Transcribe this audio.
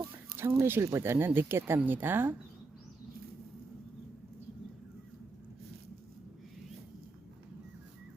청매실보다는 늦게 땁니다.